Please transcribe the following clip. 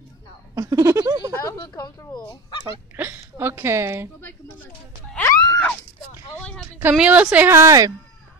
No. I don't feel comfortable. Okay. Camila, say hi.